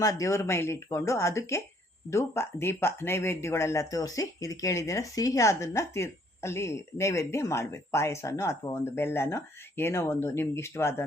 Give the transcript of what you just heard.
ದೇವ್ರ ಮೈಲಿ ಇಟ್ಕೊಂಡು ಅದಕ್ಕೆ ಧೂಪ ದೀಪ ನೈವೇದ್ಯಗಳೆಲ್ಲ ತೋರಿಸಿ, ಇದು ಕೇಳಿದ್ದೀರ ಸಿಹಿ ಅದನ್ನು ಅಲ್ಲಿ ನೈವೇದ್ಯ ಮಾಡಬೇಕು. ಪಾಯಸನೋ ಅಥವಾ ಒಂದು ಬೆಲ್ಲನೋ ಏನೋ ಒಂದು ನಿಮ್ಗೆ ಇಷ್ಟವಾದ.